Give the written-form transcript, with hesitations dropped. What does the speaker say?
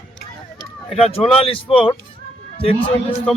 এটা zonal sport, 41তম।